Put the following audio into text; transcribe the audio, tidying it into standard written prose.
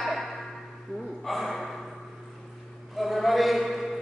Hello, everybody.